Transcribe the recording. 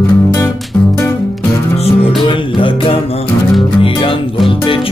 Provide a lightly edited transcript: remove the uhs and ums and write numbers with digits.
Solo en la cama, mirando al techo.